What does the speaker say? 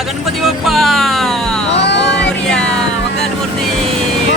Ganpati Bappa Morya, Mangalmurti.